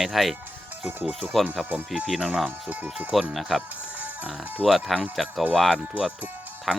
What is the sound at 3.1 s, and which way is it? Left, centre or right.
Speech, centre.